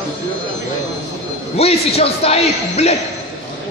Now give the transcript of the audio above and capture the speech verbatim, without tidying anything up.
Высечь, он стоит, блядь!